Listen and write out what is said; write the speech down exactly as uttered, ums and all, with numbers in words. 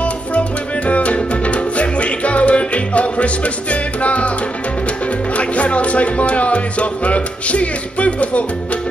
From within her. Then we go and eat our Christmas dinner. I cannot take my eyes off her. She is beautiful.